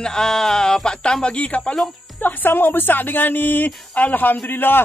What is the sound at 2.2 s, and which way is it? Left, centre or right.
Speech, left.